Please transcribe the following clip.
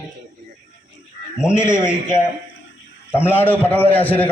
முன்னிலை வகிக்க தமிழ்நாடு பட்டதாரி ஆசிரியர்.